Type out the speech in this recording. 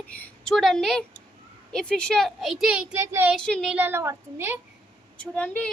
చూడండి, ఈ ఫిష్ అయితే ఇట్లా ఇట్లా వేసి నీళ్ళలో పడుతుంది చూడండి.